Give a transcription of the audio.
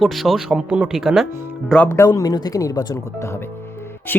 সহ সম্পূর্ণ ঠিকানা ড্রপডাউন মেনু থেকে নির্বাচন করতে হবে।